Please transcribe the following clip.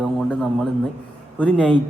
കൊണ്ട് നമ്മൾ ഇന്ന് ഒരു നൈറ്റ്.